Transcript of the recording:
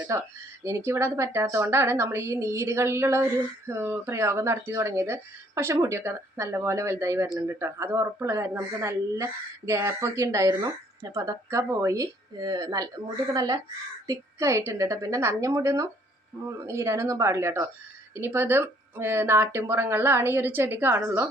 കേട്ടോ. എനിക്കിവിടെ അത് പറ്റാത്തതുകൊണ്ടാണ് നമ്മൾ ഈ നീരുകളിലുള്ള ഒരു പ്രയോഗം നടത്തി തുടങ്ങിയത്. പക്ഷെ മുടിയൊക്കെ നല്ലപോലെ വലുതായി വരുന്നുണ്ട് കേട്ടോ. അത് ഉറപ്പുള്ള കാര്യം. നമുക്ക് നല്ല ഗ്യാപ്പൊക്കെ ഉണ്ടായിരുന്നു, അപ്പോൾ അതൊക്കെ പോയി നല്ല മുടിയൊക്കെ നല്ല തിക്കായിട്ടുണ്ട് കേട്ടോ. പിന്നെ നനഞ്ഞ മുടിയൊന്നും ഈരാനൊന്നും പാടില്ല കേട്ടോ. ഇനിയിപ്പോൾ ഇത് നാട്ടിൻപുറങ്ങളിലാണ് ഈ ഒരു ചെടി കാണുള്ളൂ.